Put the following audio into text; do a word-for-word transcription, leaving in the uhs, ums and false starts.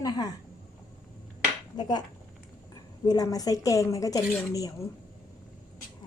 นะคะ แล้วก็ เวลามาใส่แกงมันก็จะเหนียวเหนียว